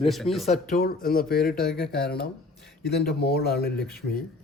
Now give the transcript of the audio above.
ലക്ഷ്മി സറ്റോൾ എന്ന പേരിട്ടൊക്കെ കാരണം ഇതെന്റെ മോളാണ് ലക്ഷ്മി.